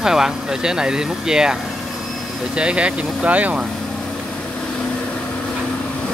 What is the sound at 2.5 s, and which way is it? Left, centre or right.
Speech, centre.